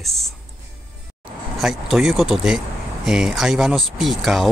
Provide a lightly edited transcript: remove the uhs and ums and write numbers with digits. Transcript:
す。はい、ということで、アイワのスピーカーを。